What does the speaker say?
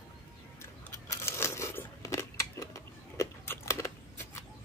(no speech)